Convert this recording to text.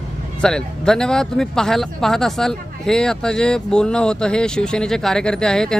चालेल, धन्यवाद. तुम्ही पाहत असाल, हे आता जे बोलणं होतं हे शिवसेनेचे कार्यकर्ते आहेत.